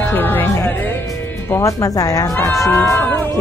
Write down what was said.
खेल रहे हैं। बहुत मज़ा आया अंताक्षरी।